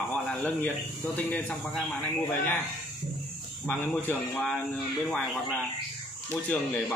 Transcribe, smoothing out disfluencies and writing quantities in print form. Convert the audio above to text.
Họ là nâng nhiệt cho tinh lên xong các bạn hãy mua về nha. Bằng cái môi trường bên ngoài hoặc là môi trường để bảo.